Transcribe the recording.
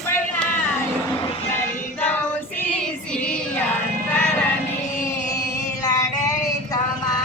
બનાયું કરી દઉં સીસી અંતરની. લાડળી.